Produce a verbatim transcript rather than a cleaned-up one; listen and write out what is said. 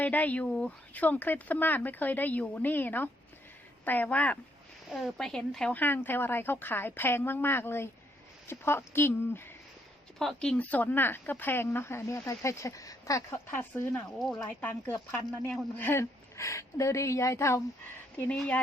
ได้อยู่ช่วงคริสต์มาสไม่เคยได้อยู่นี่เนาะ แต่ว่าเออไปเห็นแถวห้างแถวอะไรเขาขายแพงมากๆเลย เฉพาะกิ่ง เฉพาะกิ่งสนน่ะ ก็แพงเนาะอันเนี้ยถ้าถ้าถ้าถ้าซื้อน่ะโอ้หลายตังค์เกือบพันนะเนี่ยคุณเพื่อน เดี๋ยวดิยายทำทีนี้ยาย